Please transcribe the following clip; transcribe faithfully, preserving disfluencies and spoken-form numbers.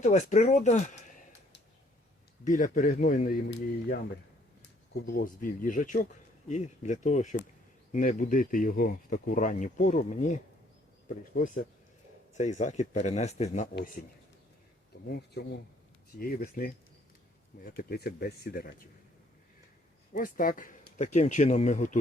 Ось природа. Біля перегнойної моєї ями кубло звів їжачок, і для того, щоб не будити його в таку ранню пору, мені прийшлося цей захід перенести на осінь. Тому в цьому, цієї весни моя теплиця без сидератів. Ось так. Таким чином ми готуємо.